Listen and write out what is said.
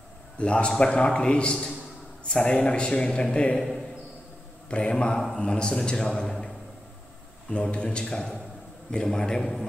Last but not least, సరైన విషయం ఏంటంటే ప్రేమ మనసు నుంచి రావాలండి, నోటి నుంచి కాదు. మీరు.